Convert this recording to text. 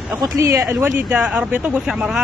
قلت لي الوالدة ربي يطول في عمرها.